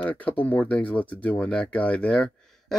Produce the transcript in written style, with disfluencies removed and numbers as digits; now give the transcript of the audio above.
A couple more things left to do on that guy there.